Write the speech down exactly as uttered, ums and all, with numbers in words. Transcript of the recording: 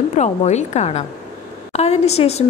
പ്രോമോയിൽ കാണാം. അതിനുശേഷം.